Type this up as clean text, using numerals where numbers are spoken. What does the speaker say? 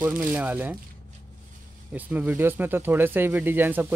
मिलने वाले हैं। इसमें वीडियोस में तो थोड़े से ही भी डिजाइन सबको।